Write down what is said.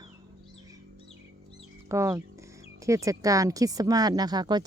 ก็เทศกาลคริสต์มาสนะคะก็